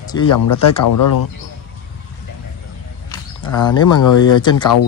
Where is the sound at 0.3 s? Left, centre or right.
Left.